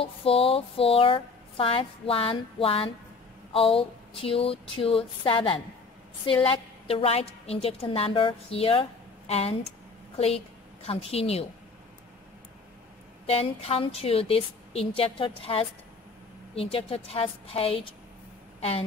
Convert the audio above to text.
445110227. Select the right injector number here and click Continue. Then come to this injector test page and